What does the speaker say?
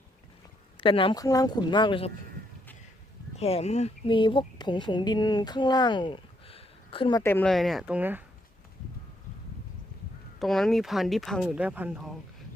แต่น้ำข้างล่างขุ่นมากเลยครับ แถมมีพวกผงผงดินข้างล่าง ขึ้นมาเต็มเลยเนี่ย ตรงเนี้ย ตรงนั้นมีพานที่พังอยู่ด้วยพันทอง